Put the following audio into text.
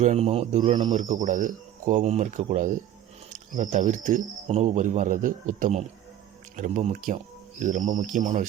துர்எண்ணமும் இருக்கக்கூடாது, கோபமும் இருக்கக்கூடாது. அதை தவிர்த்து உணவு பரிமாறுறது உத்தமம். ரொம்ப முக்கியம். இது ரொம்ப முக்கியமான விஷயம்.